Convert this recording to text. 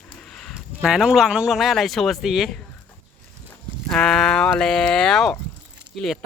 ไหนน้องลวงน้องลวงได้อะไรโชว์สิ เอาแล้ว กิเลส